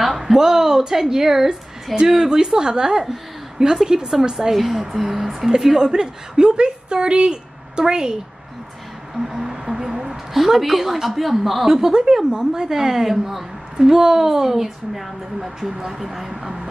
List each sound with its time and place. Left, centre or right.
0.0 s a woman's voice: centre
4.6 s a woman's voice: centre
9.1 s a woman's voice: centre